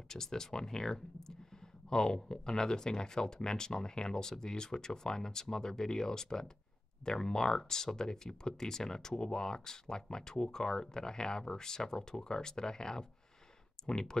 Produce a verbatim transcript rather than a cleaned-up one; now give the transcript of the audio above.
Which is this one here. Oh, another thing I failed to mention on the handles of these, which you'll find in some other videos, but they're marked so that if you put these in a toolbox, like my tool cart that I have, or several tool carts that I have, when you put